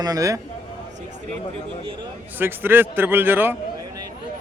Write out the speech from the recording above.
అనేది 63000.